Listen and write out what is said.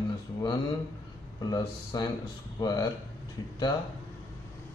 Minus 1 plus sine square theta.